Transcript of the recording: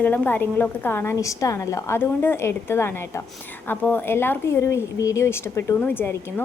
കാര്യങ്ങളൊക്കെ കാണാൻ ഇഷ്ടമാണല്ലോ, അതുകൊണ്ട് എടുത്തതാണ് കേട്ടോ. അപ്പോൾ എല്ലാവർക്കും ഈ ഒരു വീഡിയോ ഇഷ്ടപ്പെട്ടു എന്ന് വിചാരിക്കുന്നു.